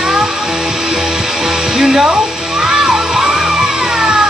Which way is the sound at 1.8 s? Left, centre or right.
Centre.